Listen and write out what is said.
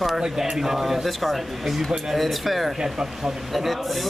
This card, it's fair, and it's.